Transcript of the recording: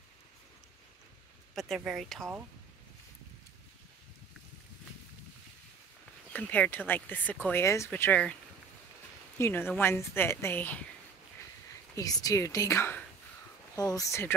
But they're very tall compared to like the sequoias, which are, you know, the ones that they used to dig holes to